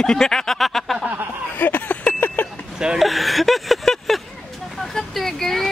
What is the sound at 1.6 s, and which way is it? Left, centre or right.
Vehicle, left.